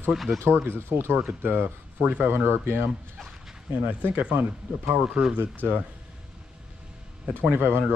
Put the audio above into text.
The torque is at full torque at 4,500 RPM, and I think I found a power curve that at 2,500